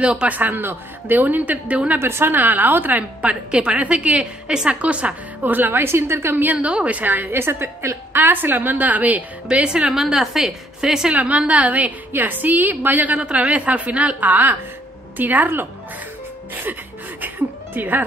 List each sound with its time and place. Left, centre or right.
0.0 s a woman's voice: centre
0.4 s a woman's voice: right
2.0 s a woman's voice: right; by 5.1 s centre
5.4 s a woman's voice: right
6.3 s a woman's voice: right
8.2 s a woman's voice: right; by 11.1 s centre
11.1 s a woman's voice: right
17.2 s music: right